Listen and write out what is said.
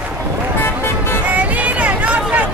El INE no se